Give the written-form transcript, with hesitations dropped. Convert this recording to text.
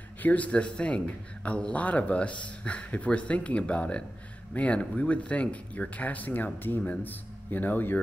Here's the thing. A lot of us, if we're thinking about it, man, we would think you're casting out demons, you know,